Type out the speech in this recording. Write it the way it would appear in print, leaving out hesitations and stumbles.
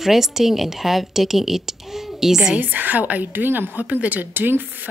Resting and taking it easy. Guys, how are you doing? I'm hoping that you're doing.